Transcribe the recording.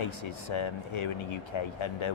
Cases here in the UK, and